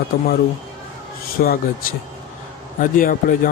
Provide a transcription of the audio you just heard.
તમારું સ્વાગત છે. આજે આપણે